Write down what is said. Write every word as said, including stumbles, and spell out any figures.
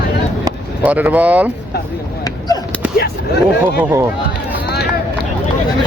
পরের বল, ও হো হো হো।